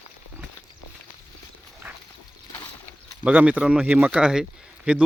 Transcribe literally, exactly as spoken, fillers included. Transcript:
बघा मित्रांनो, हे मका आहे. हे.